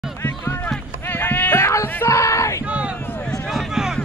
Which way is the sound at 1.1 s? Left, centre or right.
Left.